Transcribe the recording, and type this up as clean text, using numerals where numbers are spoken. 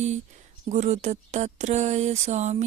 Guru Dattatreya Swami.